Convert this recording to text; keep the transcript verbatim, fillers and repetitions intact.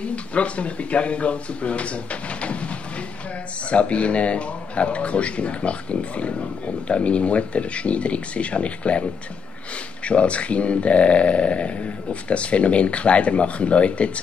Trotzdem, ich bin gegen den Gang zur Börse. Sabine hat Kostüm gemacht im Film und da meine Mutter Schneiderin war, habe ich gelernt, schon als Kind äh, auf das Phänomen Kleider machen Leute zu